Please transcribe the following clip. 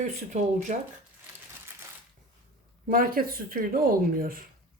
Sütü olacak. Market sütüyle olmuyor.